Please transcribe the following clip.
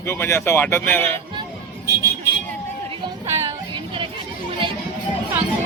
म्हणजे असं वाटत नाही आता. घरी जाऊन एंड करायच्या आधी तुम्हाला एक सांगतो.